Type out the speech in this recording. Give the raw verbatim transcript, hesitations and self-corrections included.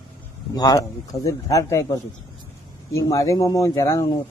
ಭಾಳ. ಖಜೂರ್ ಧಾರ್ ಟೈಪ್ ಬರ್ತೈತಿ. ಈಗ ಮಾದೇವ ಮಾಮ ಒಂದು ಜರಾನು.